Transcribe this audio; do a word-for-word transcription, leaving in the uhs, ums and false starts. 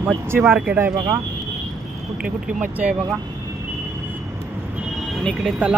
मच्छी मार्केट आहे बघा, कुठली कुठली मच्छी आहे बघा. आणि इकडे तलाव.